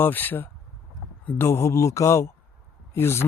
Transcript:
Довго блукав і